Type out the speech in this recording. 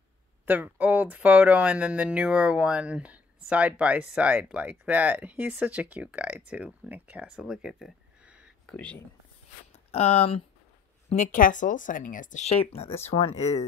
The old photo and then the newer one side by side like that. He's such a cute guy too, Nick Castle. Look at the Kujin. Nick Castle signing as the Shape. Now this one is